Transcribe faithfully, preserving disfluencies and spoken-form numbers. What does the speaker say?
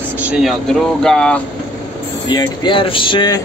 Skrzynia druga, bieg pierwszy.